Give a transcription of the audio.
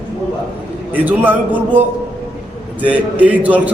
এই জন্য আমি বলবো যে এই জলসা।